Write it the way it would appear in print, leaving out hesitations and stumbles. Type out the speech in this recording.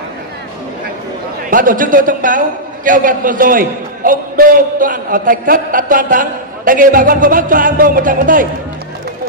Ban tổ chức tôi thông báo keo vặt vừa rồi, ông Đô Toàn ở Thạch Thất đã toàn thắng. Đề nghị bà con cô bác cho Ang Bô một tràng pháo tay.